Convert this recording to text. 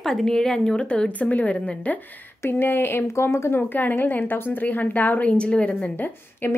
17,500 third സെമ്മിൽ വരുന്നുണ്ട്. പിന്നെ MCom ഒക്കെ നോക്കുകയാണെങ്കിൽ 9,300 ആ റേഞ്ചിൽ വരുന്നുണ്ട്. MA.